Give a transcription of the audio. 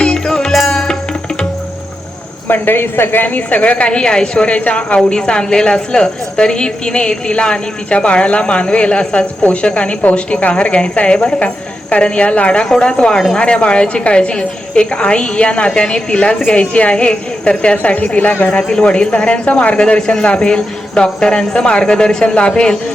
तुला. मंडळी, सगळ्यांनी सगळं काही ऐश्वर्याच्या आवडीचं आणलेलं असलं तरीही तिने तिला आणि तिच्या बाळाला मानवेल असाच पोषक आणि पौष्टिक आहार घ्यायचा आहे बरं का. कारण या लाडाकोडात वाढणाऱ्या बाळाची काळजी एक आई या नात्याने तिलाच घ्यायची आहे. तर त्यासाठी तिला घरातील वडीलधाऱ्यांचं मार्गदर्शन लाभेल, डॉक्टरांचं मार्गदर्शन लाभेल.